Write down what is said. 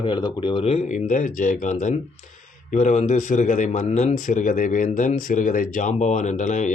எழுதக்கூடியவர் இந்த ஜெயகாந்தன். இவரை வந்து சிறுகதை மன்னன், சிறுகதை வேந்தன், சிறுகதை ஜாம்பவான் என்றெல்லாம்.